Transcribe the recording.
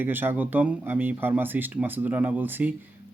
থেকে স্বাগতম। আমি ফার্মাসিস্ট মাসুদ রানা বলছি।